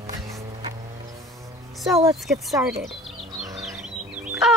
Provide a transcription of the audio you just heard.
So let's get started.